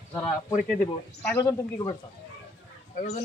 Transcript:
যারা পরীক্ষা দিব তাদের জন্য তুমি কি করবে চাও? তাদের জন্য।